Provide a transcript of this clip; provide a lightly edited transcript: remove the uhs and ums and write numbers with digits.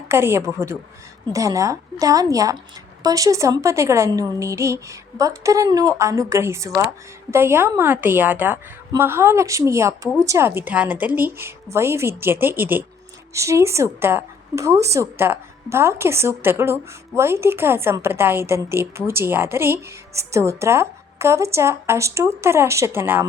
ಕರೆಯಬಹುದು. ಧನ, ಧಾನ್ಯ, ಪಶು ಸಂಪದಗಳನ್ನು ನೀಡಿ ಭಕ್ತರನ್ನು ಅನುಗ್ರಹಿಸುವ ದಯಾಮಾತೆಯಾದ ಮಹಾಲಕ್ಷ್ಮಿಯ ಪೂಜಾ ವಿಧಾನದಲ್ಲಿ ವೈವಿಧ್ಯತೆ ಇದೆ. ಶ್ರೀ ಸೂಕ್ತ, ಭೂಸೂಕ್ತ, ಭಾಗ್ಯ ಸೂಕ್ತಗಳು ವೈದಿಕ ಸಂಪ್ರದಾಯದಂತೆ ಪೂಜೆಯಾದರೆ, ಸ್ತೋತ್ರ, ಕವಚ, ಅಷ್ಟೋತ್ತರ ಶತನಾಮ.